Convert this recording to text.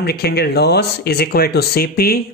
हम लिखेंगे loss is equal to CP।